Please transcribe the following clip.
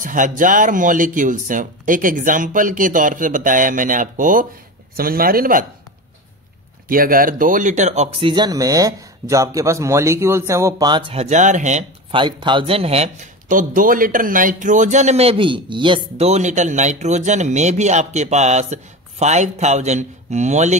5000 molecules हैं। एक example के तौर पे बताया मैंने आपको, समझ में आ रही है ना बात, कि अगर 2 लीटर ऑक्सीजन में जो आपके पास मॉलिक्यूल्स हैं वो 5000 हैं, 5000 हैं, तो 2 लीटर नाइट्रोजन में भी, yes 2 litre nitrogen में भी आपके पास 5000 मॉलिक्यूल।